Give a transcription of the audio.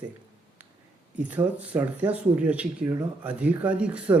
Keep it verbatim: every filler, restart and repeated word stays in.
इथं चढत्या सूर्याची किरणं अधिकाधिक.